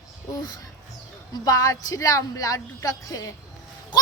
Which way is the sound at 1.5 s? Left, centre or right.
Left.